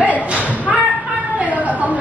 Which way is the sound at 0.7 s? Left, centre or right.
Centre.